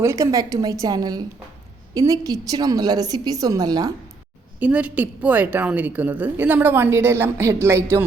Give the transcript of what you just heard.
Welcome back to my channel. ഇന്ന് കിച്ചണൊന്നുമല്ല, recipes ഒന്നുമല്ല, ഇന്നൊരു ടിപ്പുമായിട്ടാണ് വന്നിരിക്കുന്നത്. ഇത് നമ്മുടെ വണ്ടിയുടെ എല്ലാം ഹെഡ്ലൈറ്റും.